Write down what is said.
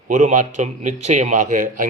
ஒரு மாற்றம் நிச்சயமாக.